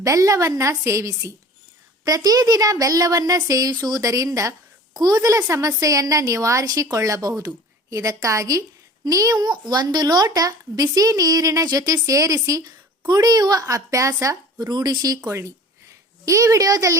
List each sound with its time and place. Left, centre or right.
0.0 s a woman's voice: right
14.7 s a woman's voice: right